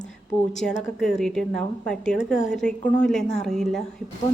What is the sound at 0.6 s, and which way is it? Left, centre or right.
A woman's voice, centre.